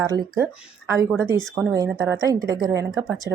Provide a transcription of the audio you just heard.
Garlic అవి కూడా తీసుకొని పోయిన తర్వాత ఇంటి దగ్గర పోయినాక పచ్చడి.